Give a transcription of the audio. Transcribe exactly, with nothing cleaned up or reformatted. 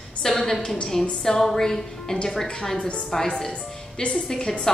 Some of them contain celery and different kinds of spices. This is the.